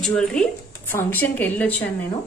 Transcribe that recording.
Jewellery ఫంక్షన్కి వెళ్ళొచ్చాను నేను.